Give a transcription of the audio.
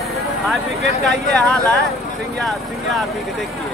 Fire brigade का ये हाल है सिंगिया सिंगिया अथी के देखिए।